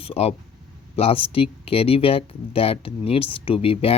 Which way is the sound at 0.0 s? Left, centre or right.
Left.